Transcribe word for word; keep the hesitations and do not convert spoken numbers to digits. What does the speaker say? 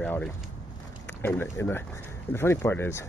Reality. And the, and the, and the funny part is,